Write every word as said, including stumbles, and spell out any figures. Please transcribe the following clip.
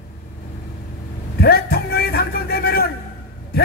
대통령이 당선되면은.